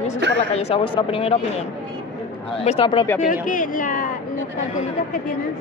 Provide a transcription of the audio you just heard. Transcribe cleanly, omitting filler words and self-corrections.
Vieseis por la calle, o sea, vuestra primera opinión. Vuestra propia opinión. Creo que los cartelitos que tienen.